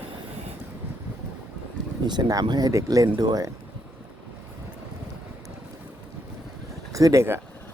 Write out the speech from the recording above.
มีสนามให้เด็กเล่นด้วย คือเด็กอ่ะ